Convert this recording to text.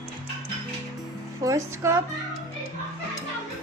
First cup.